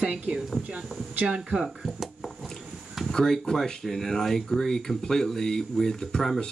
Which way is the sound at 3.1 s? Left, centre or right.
Centre.